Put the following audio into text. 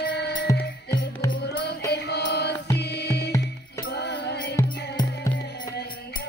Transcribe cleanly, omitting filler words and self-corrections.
Terkurung emosi. Wahai.